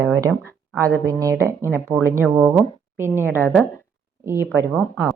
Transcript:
വരും. അത് പിന്നീട് ഇങ്ങനെ പൊളിഞ്ഞു പോകും. പിന്നീടത് ഈ പരുവം ആകും.